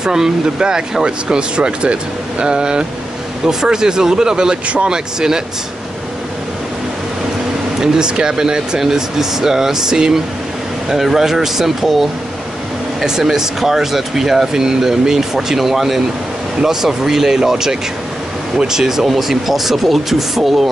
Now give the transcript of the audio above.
From the back, how it's constructed. Well, first there's a little bit of electronics in it, in this cabinet, and there's this same rather simple SMSCARs that we have in the main 1401, and lots of relay logic, which is almost impossible to follow.